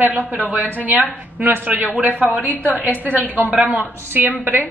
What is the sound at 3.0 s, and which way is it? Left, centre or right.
A woman's voice, right.